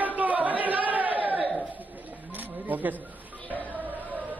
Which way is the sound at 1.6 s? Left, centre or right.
Right.